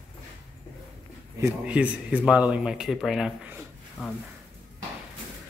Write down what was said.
He's modeling my cape right now.